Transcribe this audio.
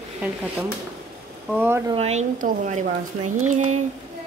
And ख़त्म। और drawing तो हमारे पास नहीं है।